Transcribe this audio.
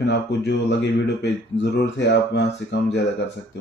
आपको जो लगे वीडियो पे ज़रूरत है, आप वहाँ से कम ज़्यादा कर सकते हो।